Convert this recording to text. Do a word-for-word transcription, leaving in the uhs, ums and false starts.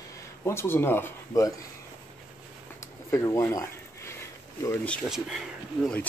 Once was enough, but I figured why not? Go ahead and stretch it really